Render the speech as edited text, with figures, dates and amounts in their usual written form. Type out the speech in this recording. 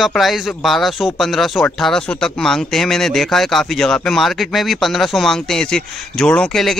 का प्राइस 1200, 1500, 1800 तक मांगते हैं। मैंने देखा है काफ़ी जगह पे, मार्केट में भी 1500 मांगते हैं ऐसे जोड़ों के। लेकिन।